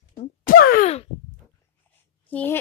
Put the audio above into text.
Bam! He